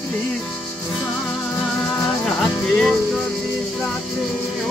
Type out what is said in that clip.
Σ' αγαπήσω.